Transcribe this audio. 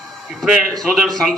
ఇప్పుడే సోదరుడు.